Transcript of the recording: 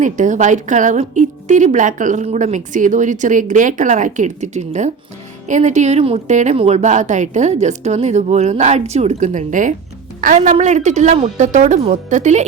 എന്നിട്ട് വൈറ്റ് കളറും ഇത്തിരി ബ്ലാക്ക് കളറും കൂടെ മിക്സ് ചെയ്ത് ഒരു ചെറിയ ഗ്രേ കളറാക്കി എടുത്തിട്ടുണ്ട്. എന്നിട്ട് ഈ ഒരു മുട്ടയുടെ മുകൾ ഭാഗത്തായിട്ട് ജസ്റ്റ് ഒന്ന് ഇതുപോലെ ഒന്ന് അടിച്ചു കൊടുക്കുന്നുണ്ട്. അത് നമ്മൾ എടുത്തിട്ടുള്ള മുട്ടത്തോട് മൊത്തത്തിൽ